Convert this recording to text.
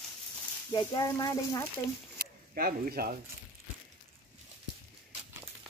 Về chơi mai đi hả Tiên? Cá bự sợ.